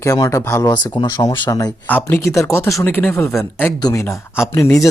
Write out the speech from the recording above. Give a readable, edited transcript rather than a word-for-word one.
ক্যামেরাটা ভালো আছে, কোনো সমস্যা নাই। আপনি কি তার কথা শুনে কিনে ফেলবেন? একদমই না। আপনি নিজে।